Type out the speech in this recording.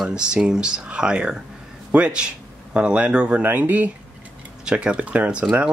One seems higher, which on a Landrover 90, check out the clearance on that